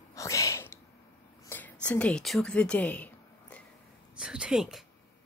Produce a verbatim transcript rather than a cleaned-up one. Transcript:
Okay. Sunday, joke of the day. So Tank.